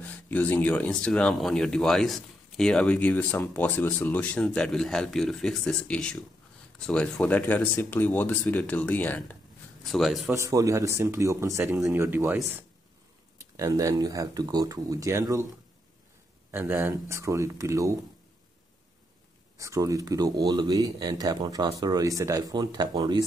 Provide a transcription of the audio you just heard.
using your Instagram on your device. Here I will give you some possible solutions that will help you to fix this issue. So guys, for that you have to simply watch this video till the end. So guys, first of all, you have to simply open settings in your device, and then you have to go to general and then scroll it below all the way and tap on transfer or reset iPhone, tap on reset.